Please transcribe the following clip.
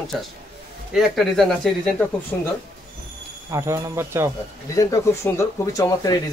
50। এই একটা ডিজাইন আছে, এই ডিজাইনটা খুব সুন্দর। 18 নম্বর চাও। ডিজাইনটা খুব সুন্দর, খুবই চমৎকার এই।